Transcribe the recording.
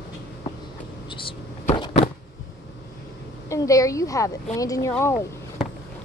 And there you have it, landing your ollie.